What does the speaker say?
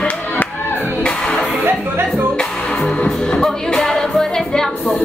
Let's go, let's go. Oh, you gotta put it down for